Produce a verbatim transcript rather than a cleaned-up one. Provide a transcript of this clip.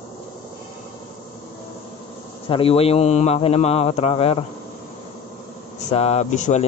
Sariwa yung makina mga ka-trucker. Sa visual.